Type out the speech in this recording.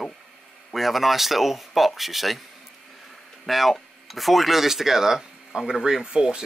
We have a nice little box, you see. Now, before we glue this together, I'm going to reinforce it.